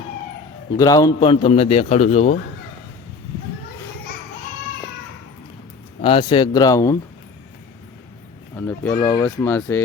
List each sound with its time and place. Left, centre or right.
0.8 s a man's voice: centre
6.0 s a man's voice: centre
8.5 s speech: centre